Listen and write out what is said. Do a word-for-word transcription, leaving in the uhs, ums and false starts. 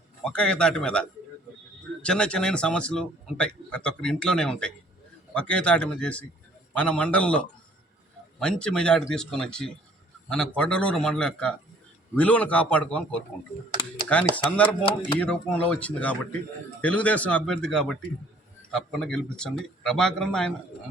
ఒకే తాటి మీద చిన్న చిన్న సమస్యలు ఉంటాయి, ప్రతి ఒక్కరి ఇంట్లోనే ఉంటాయి. ఒకే తాటి మీద చేసి మన మండలంలో మంచి మెజారిటీ తీసుకొని వచ్చి మన కొడవలూరు మండలం యొక్క విలువను కాపాడుకోవాలని కోరుకుంటున్నాం. కానీ సందర్భం ఈ రూపంలో వచ్చింది కాబట్టి, తెలుగుదేశం అభ్యర్థి కాబట్టి తప్పకుండా గెలిపించండి. ప్రభాకరన్ ఆయన.